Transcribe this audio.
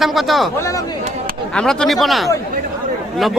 দাম কত? আমরা তো নিব না। 90।